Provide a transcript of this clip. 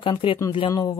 Конкретно для нового.